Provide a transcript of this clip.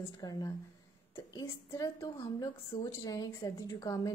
करना है। तो इस तरह तो हम लोग सोच रहे हैं कि सर्दी जुकाम में।